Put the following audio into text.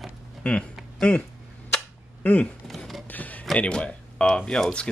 Anyway, yeah, let's get